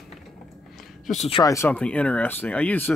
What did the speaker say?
Just to try something interesting, I use